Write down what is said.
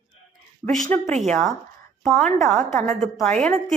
விஷ்ணுபிரியா பாண்டா தனது பயணத்தில்.